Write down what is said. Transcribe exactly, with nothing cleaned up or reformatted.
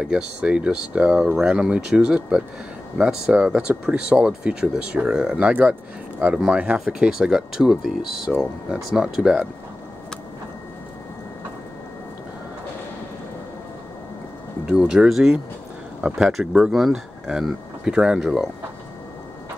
I guess they just uh, randomly choose it, but that's, uh, that's a pretty solid feature this year. And I got, out of my half a case, I got two of these, so that's not too bad. Dual jersey of Patrick Berglund and Pietrangelo.